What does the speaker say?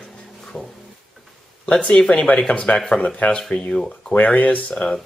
Cool. Let's see if anybody comes back from the past for you, Aquarius.